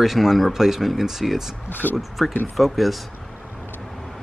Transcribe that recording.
Racingline replacement. You can see it's, if it would freaking focus.